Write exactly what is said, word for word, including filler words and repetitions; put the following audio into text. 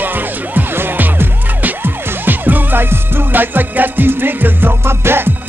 Blue lights, blue lights, I got these niggas on my back.